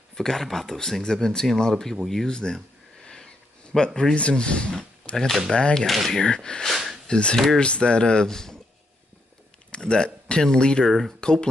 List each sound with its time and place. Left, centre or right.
0.1 s speech: centre
5.9 s speech: centre
6.7 s a sound: centre
7.1 s speech: left
7.3 s speech: centre
7.6 s speech: left
9.7 s a sound: centre
10.4 s speech: centre
10.9 s speech: centre